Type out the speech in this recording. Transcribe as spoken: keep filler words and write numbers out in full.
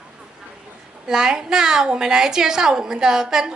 来，那我们来介绍我们的分。